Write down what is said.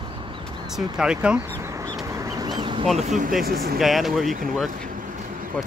To CARICOM, one of the few places in Guyana where you can work for